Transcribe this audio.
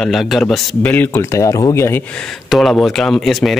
घर बस बिल्कुल तैयार हो गया है, थोड़ा बहुत काम इसमें।